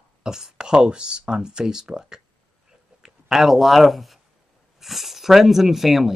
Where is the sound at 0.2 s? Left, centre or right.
Centre.